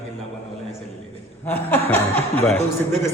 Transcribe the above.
किल्ला बनवला असं लिहिलेलं आहे. बर. तो सिद्ध कसं?